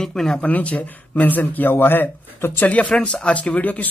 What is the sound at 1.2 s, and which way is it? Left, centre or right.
A man's voice, left.